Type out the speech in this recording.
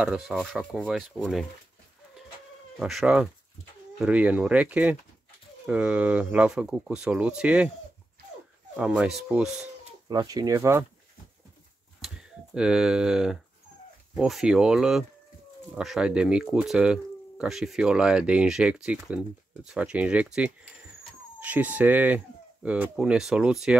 Sau așa cum voi spune. Așa, râie în ureche, l-am făcut cu soluție, am mai spus la cineva, o fiolă, așa de micuță, ca și fiola aia de injecții, când îți face injecții, și se pune soluția.